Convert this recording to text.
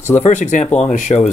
So the first example I'm going to show is